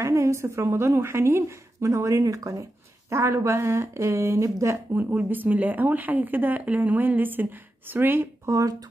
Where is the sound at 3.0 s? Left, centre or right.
Right.